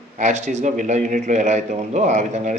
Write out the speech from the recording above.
యాస్టీస్గా villa యూనిట్లో ఎలా అయితే ఉందో ఆ విధంగానే.